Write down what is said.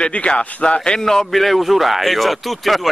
Di casta e nobile usuraio. Esatto, tutti e due.